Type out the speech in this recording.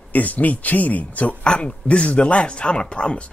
It's me cheating. So this is the last time, I promise.